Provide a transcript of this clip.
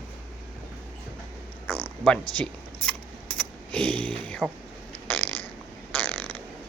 Banchi. Hey ho.